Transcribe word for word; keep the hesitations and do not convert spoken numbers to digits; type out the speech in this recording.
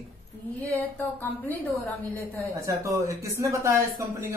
ये तो कंपनी द्वारा मिले थे। अच्छा, तो किसने बताया इस कंपनी के?